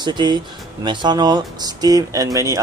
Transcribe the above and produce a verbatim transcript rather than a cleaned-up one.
Methanol, steam, and many